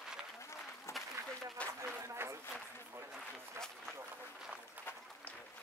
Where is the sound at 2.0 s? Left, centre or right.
Right.